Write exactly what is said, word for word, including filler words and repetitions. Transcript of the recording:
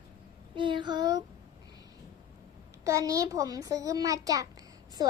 นี่ครับ ตัวนี้ผมซื้อมาจากสวน